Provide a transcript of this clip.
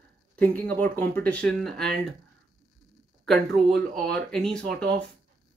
Thinking about competition and control or any sort of